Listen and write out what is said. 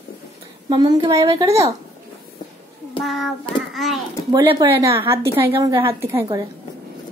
মাম্মামকে bye bye করে দাও। বলে পড়ে না, হাত দিখাই কেমন করে হাত দিখাই করে।